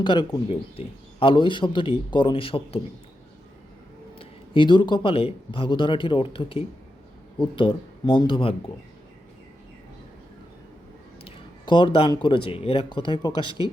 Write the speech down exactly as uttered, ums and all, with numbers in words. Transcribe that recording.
অলঙ্কারের কোন বিভক্তি? আলোয় শব্দটি করণী সপ্তমী। ইঁদুর কপালে ভাগুধারাটির অর্থ কী? উত্তর, মন্দভাগ্য। কর দান করে যে, এর এক কথায় প্রকাশ কি?